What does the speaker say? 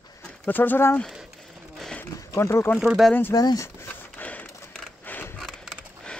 ल छोड छोड Anand, control control, balance balance.